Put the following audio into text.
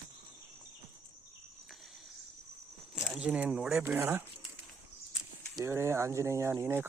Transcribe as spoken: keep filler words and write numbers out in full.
ಆಂಜನೇಯನ್ ನೋಡೇ ಬಿಡೋಣ. ದೇವರೇ ಆಂಜನೇಯ, ನೀನೇ.